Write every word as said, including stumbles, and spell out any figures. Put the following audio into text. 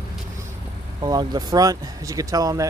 Along the front, as you can tell on that.